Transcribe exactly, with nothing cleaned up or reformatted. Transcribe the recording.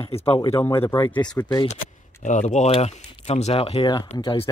Is bolted on where the brake disc would be. Uh, the wire comes out here and goes down.